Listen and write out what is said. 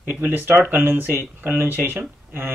It will start condensation.